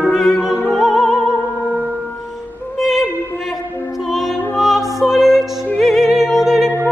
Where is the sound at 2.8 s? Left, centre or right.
Centre.